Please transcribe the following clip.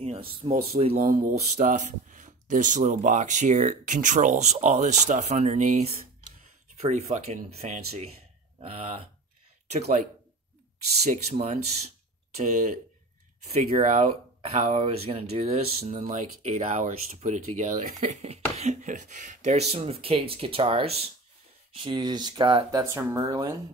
You know, it's mostly Lonewolf stuff. This little box here controls all this stuff underneath. It's pretty fucking fancy. Took like 6 months to figure out how I was going to do this, and then like 8 hours to put it together. There's some of Kate's guitars. She's got, that's her Merlin.